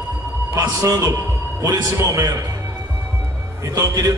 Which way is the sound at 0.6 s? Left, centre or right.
Right.